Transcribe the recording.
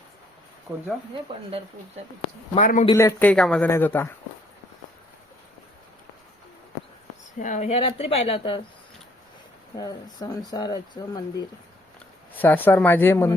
कोणचा? हे पंढरपूरचा पिक्चर. मार मग डिलेट, काही कामाचा नाही होता. ह्या रात्री पाहिला होता, ह्या संसाराचं मंदिर. सासर माझे.